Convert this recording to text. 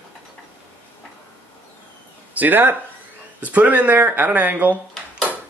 See that? Just put them in there at an angle.